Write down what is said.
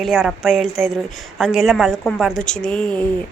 ಅವರಪ್ಪ ಹೇಳ್ತಾಯಿದ್ರು, ಹಂಗೆಲ್ಲ ಮಲ್ಕೊಬಾರ್ದು ಚಿನ್ನಿ.